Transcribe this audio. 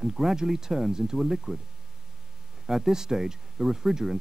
And gradually turns into a liquid. At this stage, the refrigerant